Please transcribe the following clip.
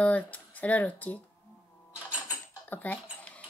Sono rotti. Ok.